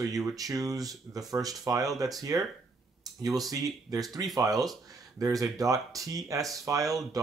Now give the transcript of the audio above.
So you would choose the first file that's here. You will see there's three files. There's a .ts file,